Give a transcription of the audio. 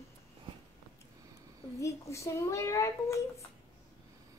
Vehicle Simulator, I believe.